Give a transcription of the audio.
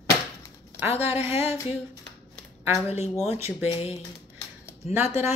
I gotta have you. I really want you, babe. Not that I